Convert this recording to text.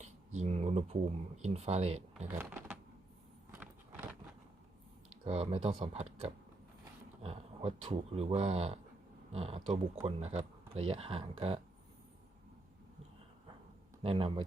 ยิงอุณหภูมิอินฟราเรดนะครับ ก็ไม่ต้องสัมผัสกับ วัตถุหรือว่า ตัวบุคคลนะครับ ระยะห่างก็ แนะนำไว้